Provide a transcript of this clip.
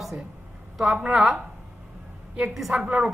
তো আপনারা একটি সার্কুলার।